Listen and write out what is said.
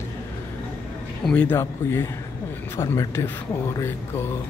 उम्मीद है आपको ये इंफॉर्मेटिव और एक।